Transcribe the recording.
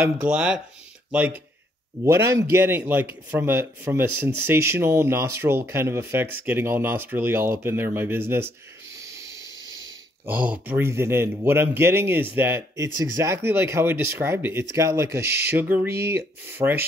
I'm glad, like, what I'm getting, like, from a sensational nostril kind of effects, getting all nostrily all up in there in my business. Oh, breathe it in. What I'm getting is that it's exactly like how I described it. It's got like a sugary, fresh